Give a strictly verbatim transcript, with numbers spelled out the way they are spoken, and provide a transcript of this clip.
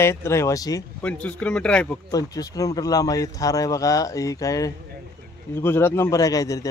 आहेत रहिवासी. पंचवीस किलोमीटर आहे फक्त. पंचवीस किलोमीटर लांब आहे. थार आहे बघा. ही काय गुजरात नंबर आहे काहीतरी.